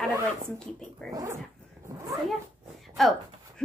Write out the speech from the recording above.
Out of like some cute paper and stuff. So yeah. Oh.